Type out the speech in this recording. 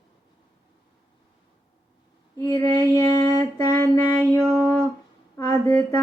இறைய தனையோ அது.